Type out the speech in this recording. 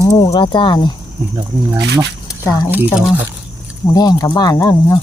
งูแล้วจ้านี่ ดอกนี้งามเนาะ จ้า สี่ดอกครับ หมูแดงกับบ้านแล้วนี่เนาะ